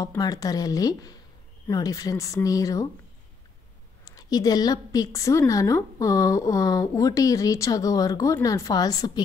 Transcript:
ಮಾಡ್ತಾರೆ ಅಲ್ಲಿ. ನೋಡಿ ಫ್ರೆಂಡ್ಸ್, ನೀರು. ಇದೆಲ್ಲ ಪಿಕ್ಸು ನಾನು ಊಟಿ ರೀಚ್ ಆಗೋವರೆಗೂ ನಾನು ಫಾಲ್ಸ್.